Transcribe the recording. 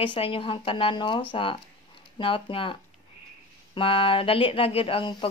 Sa inyong tanan, no, sa naot nga madali ra gyud ang pag.